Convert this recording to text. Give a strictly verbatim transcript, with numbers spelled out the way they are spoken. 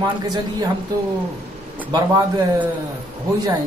मान के चलिए हम तो बर्बाद हो ही जाएंगे।